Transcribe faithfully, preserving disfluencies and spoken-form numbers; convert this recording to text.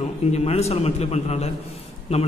இங்கே மைனஸால் மல்டிப்ளை பண்ணுறனால நம்ம.